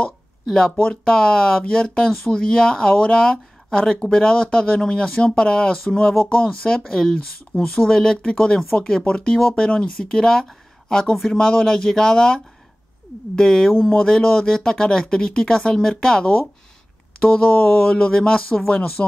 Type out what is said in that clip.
La puerta abierta en su día, ahora ha recuperado esta denominación para su nuevo concept, un SUV eléctrico de enfoque deportivo, pero ni siquiera ha confirmado la llegada de un modelo de estas características al mercado. Todo lo demás, bueno, son